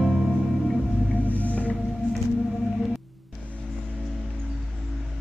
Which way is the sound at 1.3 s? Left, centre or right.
Left.